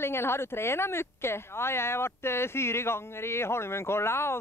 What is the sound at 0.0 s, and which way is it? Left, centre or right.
Speech, left.